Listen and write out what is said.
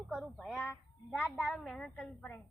શું કરું ભયા, રાત દાડો મહેનત કરવી પડે.